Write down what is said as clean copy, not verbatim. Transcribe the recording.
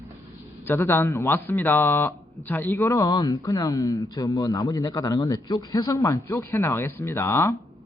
짜자잔, 왔습니다. 자, 이거는 그냥 저 뭐 나머지 내과 다른 건데 쭉 해석만 쭉 해나가겠습니다.